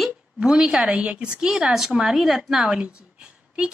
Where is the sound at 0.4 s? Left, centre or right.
Centre.